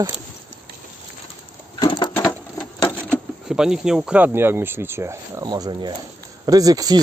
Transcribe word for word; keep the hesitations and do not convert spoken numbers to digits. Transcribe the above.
Chyba nikt nie ukradnie, jak myślicie. A może nie. Ryzyk fizyk.